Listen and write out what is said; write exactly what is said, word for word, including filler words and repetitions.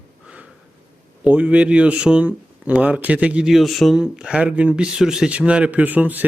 Oy veriyorsun, markete gidiyorsun, her gün bir sürü seçimler yapıyorsun.